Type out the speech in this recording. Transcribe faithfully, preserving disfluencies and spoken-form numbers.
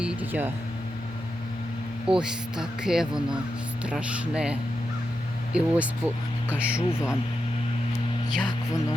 Ось таке воно страшне. І ось покажу вам, як воно.